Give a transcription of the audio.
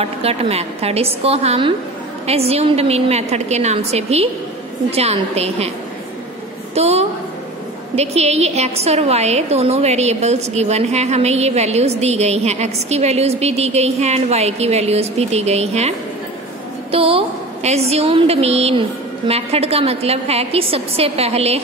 Shortcut method. इसको हम assumed mean method के नाम से भी जानते हैं। तो देखिए, ये x और y दोनों वेरिएबल्स गिवन है, हमें ये वैल्यूज दी गई हैं, x की वैल्यूज भी दी गई हैं एंड y की वैल्यूज भी दी गई हैं। तो assumed mean method का मतलब है कि सबसे पहले